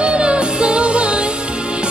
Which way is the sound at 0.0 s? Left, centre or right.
Right.